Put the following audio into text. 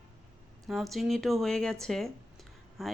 লাউ চিংড়িটাও হয়ে গেছে। আর